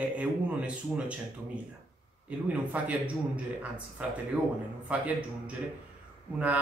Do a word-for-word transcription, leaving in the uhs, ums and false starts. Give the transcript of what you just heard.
È uno, nessuno e centomila. E lui non fa che aggiungere, anzi Frate Leone non fa che aggiungere una